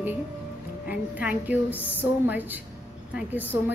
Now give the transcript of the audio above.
And thank you so much, thank you so much.